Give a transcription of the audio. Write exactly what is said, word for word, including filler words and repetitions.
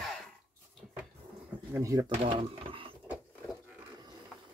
I'm gonna heat up the bottom.